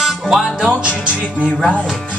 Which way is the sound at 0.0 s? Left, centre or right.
Centre.